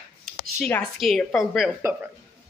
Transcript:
She got scared for real, for real.